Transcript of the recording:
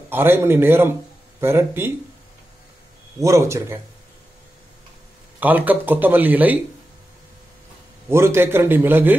அரை மணி நேரம் பெரட்டி ஊற வச்சிருக்கேன். 1/4 கப் கொத்தமல்லி இலை, ஒரு தேக்கரண்டி மிளகு.